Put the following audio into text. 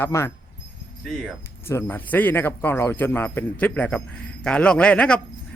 ครับมา ซี่ครับ ส่วนมาซี่นะครับก็เราจนมาเป็นทริปแล้วครับ การล่องแล่นะครับ